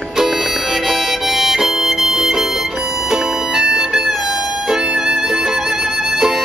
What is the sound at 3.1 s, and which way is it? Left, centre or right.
Music, centre.